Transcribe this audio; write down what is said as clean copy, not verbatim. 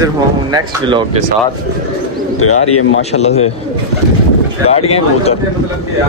हुआ हूँ next vlog के साथ। तो यार ये माशाल्लाह से बैठ गए कबूतर।